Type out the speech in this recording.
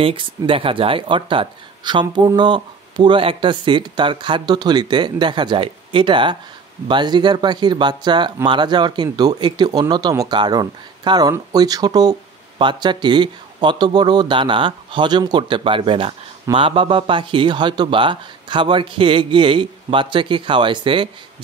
Mix দেখা যায়, অর্থাৎ সম্পূর্ণ পুরো একটা সিড তার খাদ্যথলিতে দেখা যায়। এটা বাজরিগার পাখির বাচ্চা মারা যাওয়ার কিন্তু একটি অন্যতম কারণ, কারণ ওই ছোট বাচ্চাটি অত বড় দানা হজম করতে পারবে না। মা বাবা পাখি হয়তোবা খাবার খেয়ে গিয়েই বাচ্চাকে খাওয়াইছে।